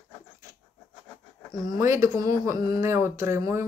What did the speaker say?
Ми допомогу не отримуємо.